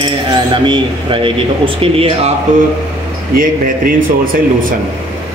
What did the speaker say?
नमी रहेगी। तो उसके लिए आप ये एक बेहतरीन सोर्स है लूसन।